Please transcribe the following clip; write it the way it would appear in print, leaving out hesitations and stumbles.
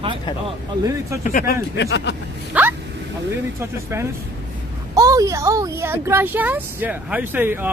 Hi, Lily taught you Spanish, didn't she? Huh? Lily taught you Spanish? Oh yeah, gracias. Yeah, how you say?